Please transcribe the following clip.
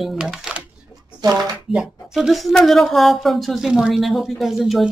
So yeah, so this is my little haul from Tuesday morning. I hope you guys enjoyed.